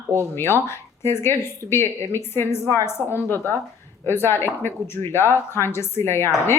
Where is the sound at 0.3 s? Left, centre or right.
Left.